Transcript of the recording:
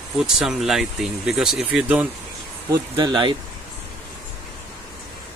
Put some lighting, because if you don't put the light,